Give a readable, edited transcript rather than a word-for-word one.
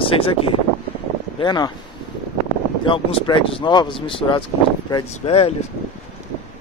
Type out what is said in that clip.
Vocês aqui. Vendo, ó? Tem alguns prédios novos misturados com os prédios velhos.